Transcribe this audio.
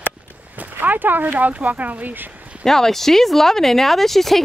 I taught her dog to walk on a leash. Yeah, like she's loving it. Now that she's taken